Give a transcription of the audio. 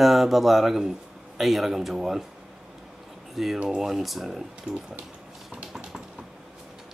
بضع رقم، أي رقم جوال، 01725.